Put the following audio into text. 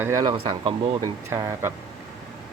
ที่แล้วเราก็สั่ง combo เป็นชากับ